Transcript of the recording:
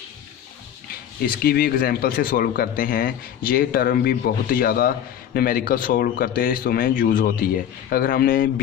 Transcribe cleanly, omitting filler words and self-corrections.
इसकी भी एग्जांपल से सॉल्व करते हैं। ये टर्म भी बहुत ज़्यादा न्यूमेरिकल सॉल्व करते समय यूज़ होती है। अगर हमने।